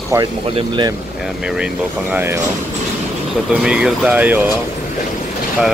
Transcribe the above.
Part makulimlim. Ayan, may rainbow pa nga eh, oh. So tumigil tayo.